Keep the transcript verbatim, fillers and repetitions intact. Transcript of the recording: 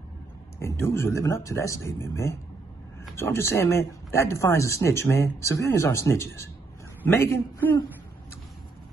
And dudes were living up to that statement, man. So I'm just saying, man, that defines a snitch, man. Civilians aren't snitches. Megan, hmm.